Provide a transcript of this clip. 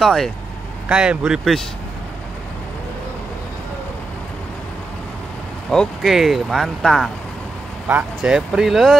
Tok e. Kae mburi bis. Oke, mantap. Pak Jepri lur.